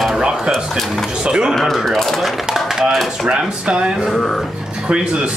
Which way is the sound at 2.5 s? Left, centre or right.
Centre.